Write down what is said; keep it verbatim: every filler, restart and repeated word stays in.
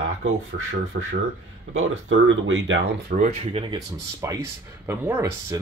Tobacco for sure, for sure. About a third of the way down through it, you're gonna get some spice, but more of a cinnamon.